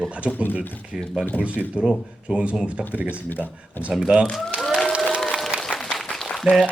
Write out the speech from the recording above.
또 가족분들 특히 많이 볼 수 있도록 좋은 소문 부탁드리겠습니다. 감사합니다. 네.